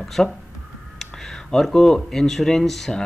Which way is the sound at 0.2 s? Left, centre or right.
Centre.